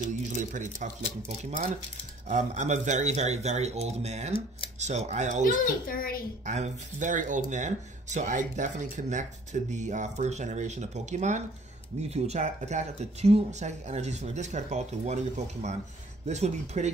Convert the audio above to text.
Usually a pretty tough looking Pokemon. I'm a very, very, very old man, so I always... You're only 30. I'm a very old man, so I definitely connect to the first generation of Pokemon. Mewtwo, attach up to 2 psychic energies from your discard pile to one of your Pokemon. This would be pretty